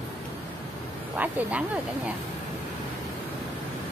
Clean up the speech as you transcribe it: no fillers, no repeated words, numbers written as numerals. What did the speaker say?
Quá trời nắng rồi cả nhà.